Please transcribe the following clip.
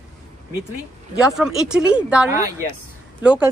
Italy? You're from Italy, Dario? Ah, yes. Local.